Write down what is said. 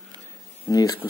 Не.